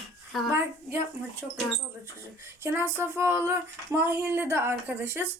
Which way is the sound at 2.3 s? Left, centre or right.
Right.